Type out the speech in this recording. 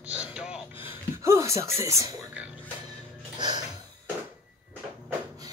Stop. Oh, success. Workout.